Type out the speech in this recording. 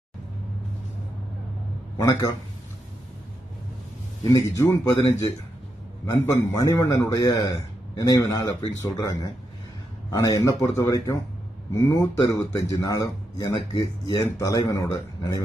வணக்கம். இன்னைக்கு ஜூன் 15 நண்பன் மணிவண்ணனுடைய நினைவு நாள் அப்படின்னு சொல்றாங்க. ஆனா என்னை பொறுத்த வரைக்கும் 365 நாளும் எனக்கு என் தலைவனோட நினைவு.